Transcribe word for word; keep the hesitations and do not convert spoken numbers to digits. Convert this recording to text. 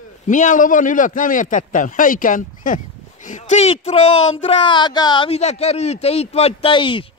Milyen lovon ülök? Nem értettem. Melyiken? Citrom, drágám, ide került, te itt vagy te is.